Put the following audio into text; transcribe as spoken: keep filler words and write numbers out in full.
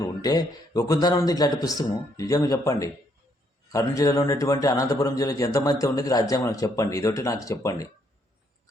ఉంటే ఒక్కదానం ఉంది ఇట్లాంటి పుస్తకము. నిజంగా చెప్పండి, కర్నూలు జిల్లాలో ఉన్నటువంటి అనంతపురం జిల్లాలో ఎంతమంది ఉండేది రాజ్యాంగం నాకు చెప్పండి. ఇదొకటి నాకు చెప్పండి.